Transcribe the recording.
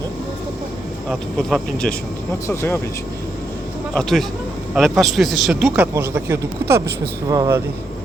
Nie? A tu po 2,50. No co zrobić? A tu jest, ale patrz, tu jest jeszcze dukat, może takiego dukuta byśmy spróbowali.